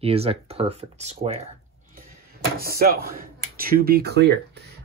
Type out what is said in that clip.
is a perfect square. So, to be clear,